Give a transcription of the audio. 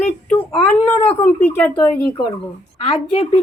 একটু অন্যরকম পিঠা তৈরি করব। আজ যে।